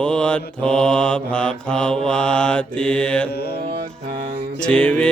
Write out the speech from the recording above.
buddho bhagavāti. Buddhaṃ